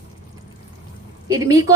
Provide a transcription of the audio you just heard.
ఇది మీకు.